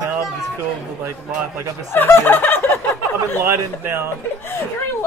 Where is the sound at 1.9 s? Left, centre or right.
Left.